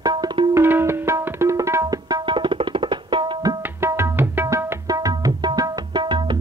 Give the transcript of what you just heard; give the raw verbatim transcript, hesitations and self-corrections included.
(no speech)